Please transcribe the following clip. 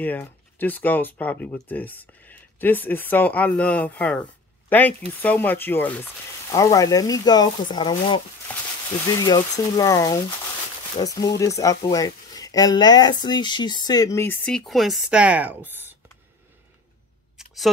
Yeah, this goes probably with this. This is so, I love her. Thank you so much, Yorlis. All right, let me go because I don't want the video too long. Let's move this out the way. And lastly, she sent me Sequin Styles. So